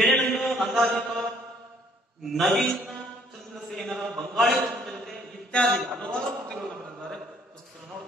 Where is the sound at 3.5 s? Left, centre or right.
Centre.